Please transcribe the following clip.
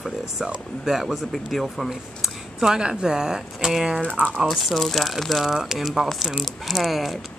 For this, so that was a big deal for me. So I got that, and I also got the embossing pad.